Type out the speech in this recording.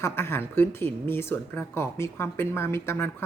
ทำอาหารพื้นถิ่นมีส่วนประกอบมีความเป็นมามีตำนานความ